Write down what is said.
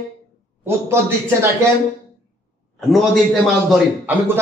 উত্তর দিচ্ছে দেখেন, নদীতে মাছ ধরি। আমি কোথায়?